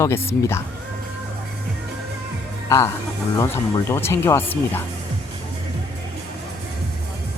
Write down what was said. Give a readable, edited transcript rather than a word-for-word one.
거겠습니다. 아, 물론 선물도 챙겨왔습니다.